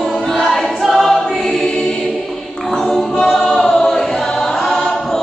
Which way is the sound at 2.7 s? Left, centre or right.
Centre.